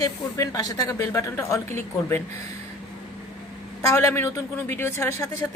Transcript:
করবেন, পাশে থাকা বেল বাটনটা অল ক্লিক করবেন, তাহলে আমি নতুন কোনো ভিডিও ছাড়ার সাথে সাথে।